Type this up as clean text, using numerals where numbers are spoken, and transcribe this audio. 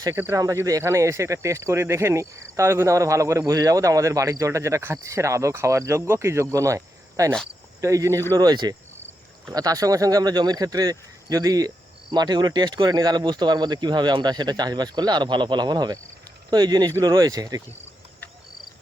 সেক্ষেত্রে আমরা যদি এখানে এসে একটা টেস্ট করে দেখে নিই, তাহলে কিন্তু আমরা ভালো করে বুঝে যাবো যে আমাদের বাড়ির জলটা যেটা খাচ্ছি সেটা আদৌ খাওয়ার যোগ্য কি যোগ্য নয়, তাই না? তো এই জিনিসগুলো রয়েছে। আর তার সঙ্গে সঙ্গে আমরা জমির ক্ষেত্রে যদি মাটিগুলো টেস্ট করে নিই, তাহলে বুঝতে পারবো যে কীভাবে আমরা সেটা চাষবাস করলে আরও ভালো ফলাফল হবে। তো এই জিনিসগুলো রয়েছে, এটা কি।